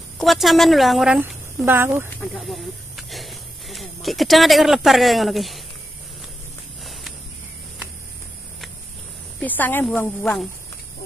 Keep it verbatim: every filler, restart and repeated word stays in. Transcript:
Kuat sampean lho anguran mbang aku. Ki gedang adek lebar kaya ngono ki. Pisangnya buang-buang.